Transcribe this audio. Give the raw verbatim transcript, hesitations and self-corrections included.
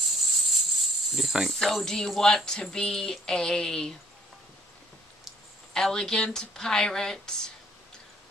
What do you think? So do you want to be a elegant pirate?